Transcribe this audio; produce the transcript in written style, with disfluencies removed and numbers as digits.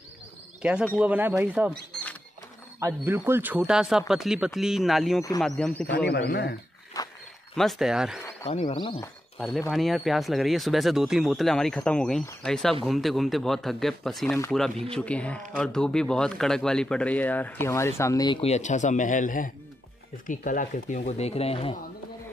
कैसा कुआं बना है भाई साहब आज, बिल्कुल छोटा सा पतली पतली नालियों के माध्यम से कुआं बना है। मस्त है यार। पानी भरना है, भर ले पानी यार, प्यास लग रही है। सुबह से 2-3 बोतलें हमारी ख़त्म हो गई। भाई साहब घूमते घूमते बहुत थक गए, पसीने में पूरा भीग चुके हैं और धूप भी बहुत कड़क वाली पड़ रही है यार। कि हमारे सामने ये कोई अच्छा सा महल है, इसकी कलाकृतियों को देख रहे हैं।